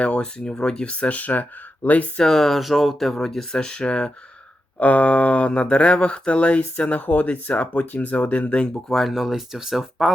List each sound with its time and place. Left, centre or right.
0.0 s speech: left
2.1 s speech: centre
4.8 s speech: left
6.9 s speech: left
9.0 s speech: centre